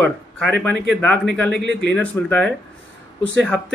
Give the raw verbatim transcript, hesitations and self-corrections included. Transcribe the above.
खारे पानी के दाग निकालने के लिए क्लीनर्स मिलता है, उससे हफ्ते।